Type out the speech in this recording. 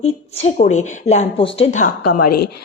ইচ্ছে করে ল্যাম্পপোস্টে ধাক্কা মারে।